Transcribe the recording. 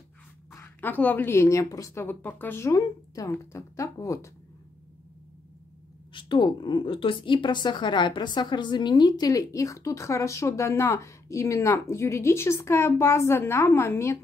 Оглавление просто вот покажу. Так, вот. Что, то есть и про сахара, и про сахарозаменители. Их тут хорошо дана именно юридическая база на момент.